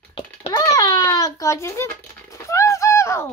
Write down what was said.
Look,